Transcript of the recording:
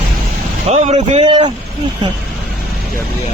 હો પૃથ્વી.